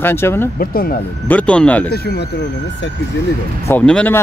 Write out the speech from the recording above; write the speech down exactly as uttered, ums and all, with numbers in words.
Qancha buni? Bir tonnalik. Bir tonnalik. Bitta shu motorimiz sakkiz yuz ellik dollar. Xo'p, nima nima?